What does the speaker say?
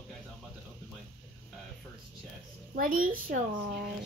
Guys, I'm about to open my first chest. Ready, show.